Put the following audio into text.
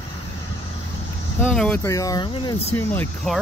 I don't know what they are. I'm going to assume like car